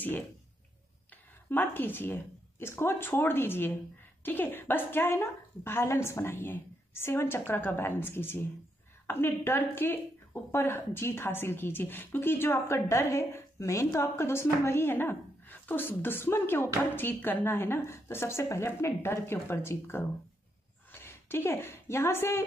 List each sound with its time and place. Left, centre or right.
1.1 s a woman's voice: left